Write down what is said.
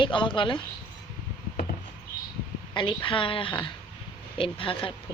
ออกมาก่อนเลย อันนี้ผ้านะคะ เป็นผ้าคาดผม